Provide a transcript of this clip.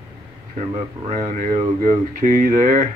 Trim up around the old goatee there.